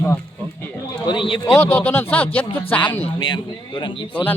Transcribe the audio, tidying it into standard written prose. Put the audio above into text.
ของที่ตัวนี้ 27 โอ้ ตัวนั้น 27.3 นี่ แม่น ตัวนั้น 24 ตัวนั้น